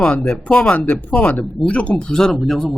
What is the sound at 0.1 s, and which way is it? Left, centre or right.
Speech, left.